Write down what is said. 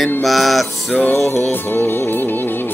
In my soul.